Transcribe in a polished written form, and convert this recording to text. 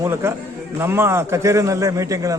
ಮೂಲಕ ನಮ್ಮ ಕಚೇರಿನಲ್ಲೇ ಮೀಟಿಂಗ್ಗಳನ್ನು.